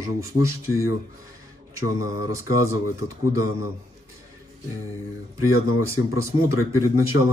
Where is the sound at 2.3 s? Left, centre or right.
Centre.